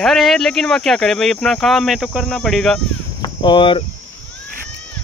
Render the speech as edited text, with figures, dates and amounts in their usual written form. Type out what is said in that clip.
है, लेकिन वह क्या करे भाई, अपना काम है तो करना पड़ेगा। और।